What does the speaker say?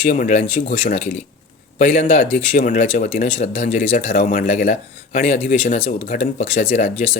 मंडळांची घोषणा केली. पहिल्यांदा अध्यक्षीय मंडळाच्या वतीनं श्रद्धांजलीचा ठराव मांडला गेला आणि अधिवेशनाचं उद्घाटन पक्षाचे राज्य.